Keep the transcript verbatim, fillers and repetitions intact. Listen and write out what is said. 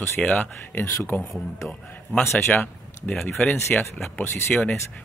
Sociedad en su conjunto, más allá de las diferencias, las posiciones.